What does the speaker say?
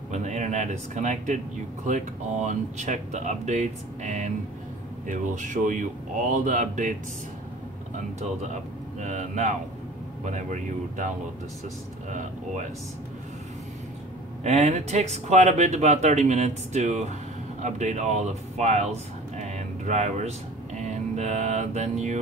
When the internet is connected, you click on check the updates and it will show you all the updates until the now, whenever you download the OS. And it takes quite a bit, about 30 minutes to update all the files and drivers, and then you